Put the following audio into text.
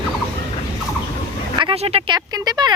আকাশ, একটা ক্যাপ কিনতে পারো?